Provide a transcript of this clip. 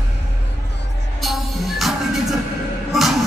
Trying to get to.